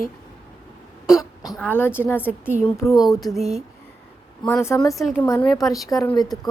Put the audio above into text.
ఆలోచన శక్తి ఇంప్రూవ్ అవుతుంది. మన సమస్యలకి మనమే పరిష్కారం వెతుక్కో.